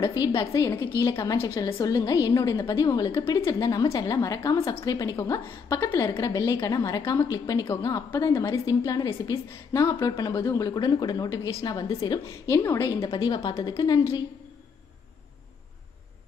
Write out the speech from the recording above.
ஃபீட்பேக்ஸை எனக்கு கீழே கமெண்ட் செக்ஷனில் சொல்லுங்கள். என்னோட இந்த பதிவு உங்களுக்கு பிடிச்சிருந்தா நம்ம சேனலை மறக்காமல் சப்ஸ்கிரைப் பண்ணிக்கோங்க. பக்கத்தில் இருக்கிற பெல் ஐக்கானை மறக்காமல் கிளிக் பண்ணிக்கோங்க. அப்போ தான் இந்த மாதிரி சிம்பிளான ரெசிபிஸ் நான் அப்லோட் பண்ணும்போது உங்களுக்கு உடனுக்குடன் நோட்டிஃபிகேஷனாக வந்து சேரும். என்னோட இந்த பதிவை பார்த்ததுக்கு நன்றி.